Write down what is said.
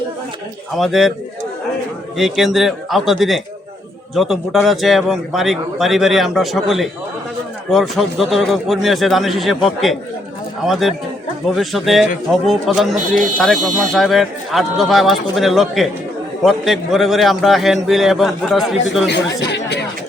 আমাদের এই কেন্দ্রের আওতাধীনে যত ভোটার আছে এবং বাড়ি বাড়ি বাড়ি আমরা সকলে যত রকম কর্মী আছে ধানের শীষের পক্ষে আমাদের ভবিষ্যতে হবু প্রধানমন্ত্রী তারেক রহমান সাহেবের ৮ দফা বাস্তবায়নের লক্ষ্যে প্রত্যেক ঘরে ঘরে আমরা হ্যান্ডবিল এবং ভোটার স্লিপ বিতরণ করেছি।